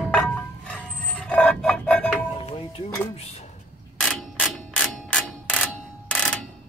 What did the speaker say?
Way too loose.